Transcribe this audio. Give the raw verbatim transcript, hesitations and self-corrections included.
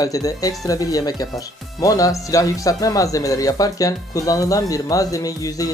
Kalitede ekstra bir yemek yapar. Mona silah yükseltme malzemeleri yaparken kullanılan bir malzemeyi yüzde.